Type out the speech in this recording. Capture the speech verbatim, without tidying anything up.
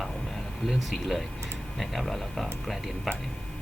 นะเราก็เลือกสีเลยนะครับ แล้วเราก็ gradient ไป